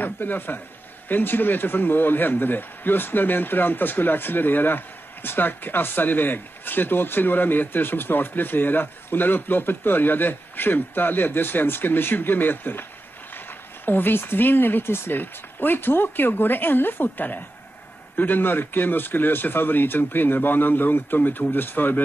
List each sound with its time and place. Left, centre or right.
0.0 s speech: left
13.8 s speech: left